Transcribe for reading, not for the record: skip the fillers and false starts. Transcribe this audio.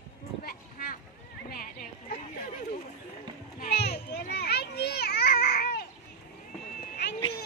Anh Vi ơi. Anh Vi.